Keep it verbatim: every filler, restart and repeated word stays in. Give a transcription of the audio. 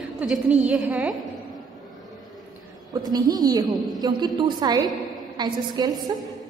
तो जितनी ये है उतनी ही ये होगी, क्योंकि टू साइड आइसोस्केल्स।